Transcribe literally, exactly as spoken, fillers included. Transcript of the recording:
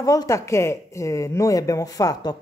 Una volta che eh, noi abbiamo fatto.